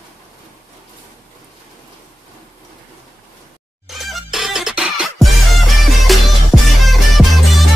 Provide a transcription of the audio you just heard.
(no speech)